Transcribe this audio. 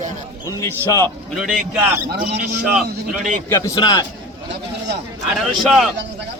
1900 টাকা, 1900 টাকা, পিছনে 1800।